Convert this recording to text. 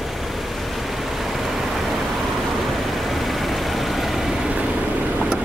(no speech)